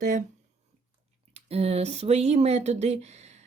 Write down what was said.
свої методи.